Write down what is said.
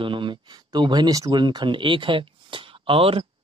दोनों में, तो उभयनिष्ठ गुणनखंड 1 है। और